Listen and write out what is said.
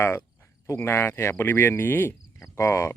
ทุ่งนาแถบบริเวณนี้ครับก็